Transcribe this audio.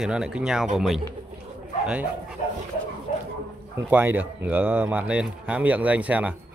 Thì nó lại cứ nhao vào mình. Đấy. Không quay được, ngửa mặt lên, há miệng ra anh xem nào.